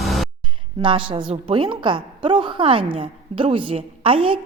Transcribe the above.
Наша зупинка прохання. Друзі, а